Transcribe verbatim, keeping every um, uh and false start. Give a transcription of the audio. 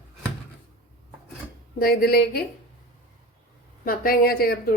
ഇതിലേക്ക് മത്തങ്ങ ചേർത്ത്.